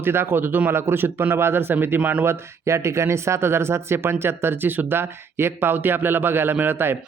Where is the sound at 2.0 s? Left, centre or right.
Right.